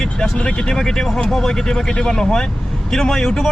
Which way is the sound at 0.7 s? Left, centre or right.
Centre.